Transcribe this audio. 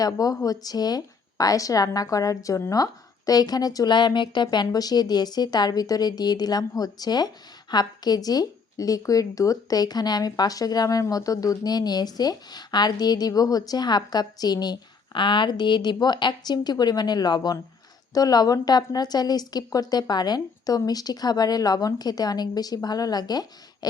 যাব হচ্ছে পায়েস রান্না করার জন্য। তো এখানে চুলায় আমি একটা প্যান বসিয়ে দিয়েছি, তার ভিতরে দিয়ে দিলাম হচ্ছে half KG liquid দুধ। তো এখানে আমি 500 গ্রামের মতো দুধ নিয়ে নিয়েছি। আর দিয়ে দিব হচ্ছে হাফ কাপ চিনি, আর দিয়ে দিব এক চিমটি পরিমাণে লবণ। তো লবণটা আপনারা চাইলে স্কিপ করতে পারেন। তো মিষ্টি খাবারে লবণ খেতে অনেক বেশি ভালো লাগে।